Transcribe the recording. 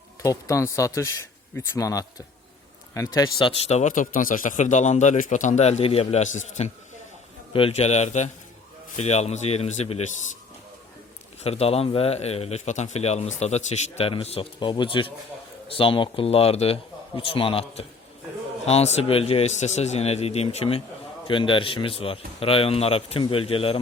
Topdan satış 3 manatdır. Yəni tək satış da var, topdan satış da. Xırdalanda, Lökbatanda əldə eləyə bilərsiniz bütün bölgələrdə filialımızı, yerimizi bilirsiniz. Xırdalan və Lökbatan filialımızda da çeşidlərimiz çoxdur. Bax bu cür zamoklulardır, 3 manatdır. Hansı bölgəyə istəsəz, yenə dediyim kimi göndərişimiz var. Rayonlara, bütün bölgələrə.